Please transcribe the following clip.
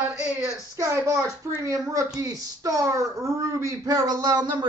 A Skybox Premium Rookie Star Ruby Parallel number